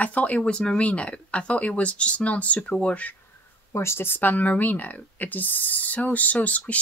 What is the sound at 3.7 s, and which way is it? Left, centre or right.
Speech, left.